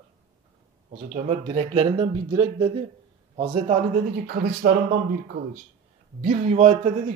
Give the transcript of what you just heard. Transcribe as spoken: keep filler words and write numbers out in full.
Hazreti Ömer direklerinden bir direk dedi. Hazreti Ali dedi ki kılıçlarından bir kılıç. Bir rivayette dedi.